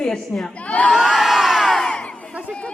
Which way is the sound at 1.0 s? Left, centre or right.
Centre.